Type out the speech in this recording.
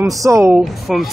Seoul from